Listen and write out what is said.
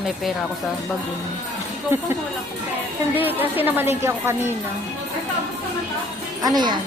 May pera ako sa bag. Ikaw pa, wala ko pera. Hindi, kasi namalengke ako kanina. Ano yan?